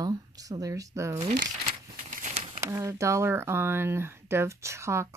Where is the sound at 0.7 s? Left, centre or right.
Right.